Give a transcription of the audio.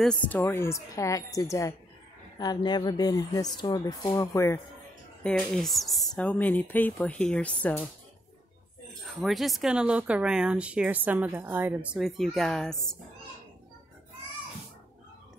This store is packed today. I've never been in this store before where there is so many people here, so we're just going to look around, share some of the items with you guys.